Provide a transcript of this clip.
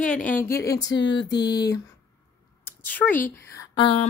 Ahead and get into the tree.